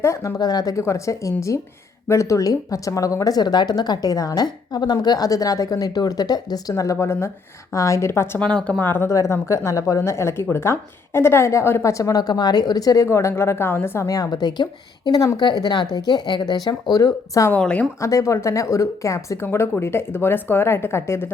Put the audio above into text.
നമുക്കതിനകത്തേക്ക് കുറച്ച് ഇഞ്ചിയും വെളുത്തുള്ളിയും പച്ചമുളകും കൂടെ ചെറുതായിട്ടൊന്ന് കട്ട് ചെയ്തതാണ്. അപ്പോൾ നമുക്ക് അത് ഇതിനകത്തേക്കൊന്ന് ഇട്ട് കൊടുത്തിട്ട് ജസ്റ്റ് നല്ലപോലെ ഒന്ന് അതിന്റെ ഒരു പച്ചമണമൊക്കെ മാറുന്നത് വരെ നമുക്ക് നല്ലപോലെ ഒന്ന് ഇളക്കി കൊടുക്കാം. എന്നിട്ട് അതിന്റെ ഒരു പച്ചമണമൊക്കെ മാറി ഒരു ചെറിയ ഗോൾഡൻ കളറൊക്കെ ആവുന്ന സമയമാകുമ്പോഴത്തേക്കും ഇനി നമുക്ക് ഇതിനകത്തേക്ക് ഏകദേശം ഒരു സവോളയും അതേപോലെ തന്നെ ഒരു ക്യാപ്സിക്കം കൂടെ കൂടിയിട്ട് ഇതുപോലെ സ്ക്വയറായിട്ട് കട്ട് ചെയ്തിട്ട്.